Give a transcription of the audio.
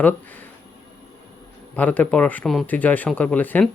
ভারতের পররাষ্ট্রমন্ত্রী জয়শঙ্কর বলেছেন।